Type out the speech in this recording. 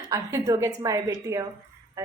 आम्ही दोघेच माय बेटी आहो.